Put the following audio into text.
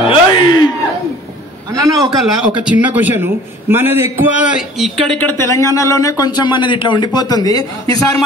అన్న ఒక చిన్న క్వశ్చన్, మనది ఎక్కువ ఇక్కడిక్కడ తెలంగాణలోనే కొంచెం మనది ఇట్లా ఉండిపోతుంది. ఈసారి.